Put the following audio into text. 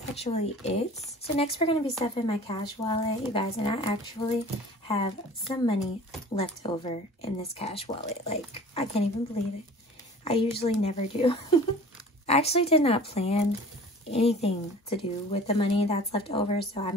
Actually it. So next we're going to be stuffing my cash wallet, you guys, and I actually have some money left over in this cash wallet. Like, I can't even believe it. I usually never do. I actually did not plan anything to do with the money that's left over, so I